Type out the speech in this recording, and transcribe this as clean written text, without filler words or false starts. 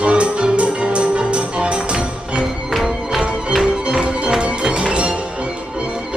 (no speech)